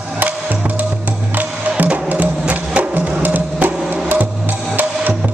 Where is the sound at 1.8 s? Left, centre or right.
Right.